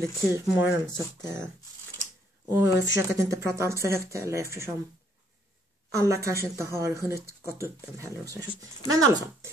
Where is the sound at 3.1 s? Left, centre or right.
Centre.